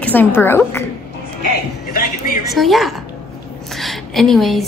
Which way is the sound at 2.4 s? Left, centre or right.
Centre.